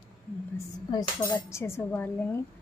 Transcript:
बस, और इसको अब अच्छे से उबाल लेंगे।